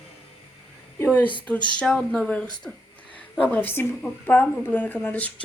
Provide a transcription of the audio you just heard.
І ось тут ще одна виросте. Добре, всім па-па, ви були на каналі Шевченко.